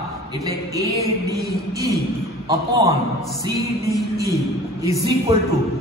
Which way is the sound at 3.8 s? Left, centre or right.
Centre.